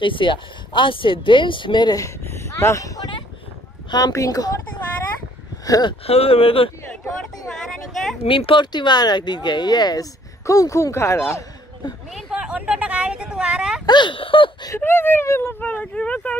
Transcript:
ისეა. ასე დევს, მერე ჰამპინგ. மீன் போறதுக்கு வாரா நீங்க? மீன் போர்த்தி வாரா நீங்க, yes. ქუნ ქარა. மீன் ஒண்டொண்ட காயத்துக்கு வாரா. როგორ ველაპარაკი, რა.